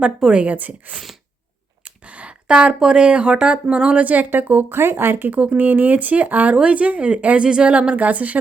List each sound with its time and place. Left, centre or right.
0.0 s speech: right
0.4 s speech: right
1.8 s a sound: right
2.9 s speech: right
4.7 s speech: right
5.3 s speech: right
5.5 s speech: right
6.6 s speech: right
7.4 s speech: right
7.7 s speech: right